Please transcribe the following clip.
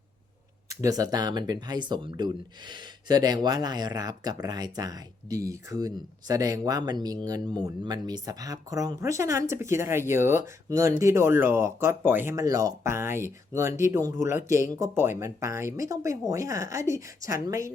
The Star มันเป็นไพ่สมดุล แสดงว่ารายรับกับรายจ่ายดีขึ้น แสดงว่ามันมีเงินหมุน มันมีสภาพคล่อง เพราะฉะนั้นจะไปคิดอะไรเยอะ เงินที่โดนหลอกก็ปล่อยให้มันหลอกไป เงินที่ลงทุนแล้วเจ๊งก็ปล่อยมันไป ไม่ต้องไปโหยหาอดีตฉันไม่